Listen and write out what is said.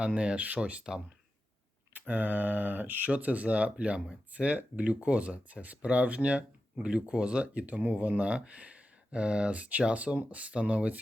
А не щось там. Що це за плями? Це глюкоза, це справжня глюкоза, і тому вона з часом становиться.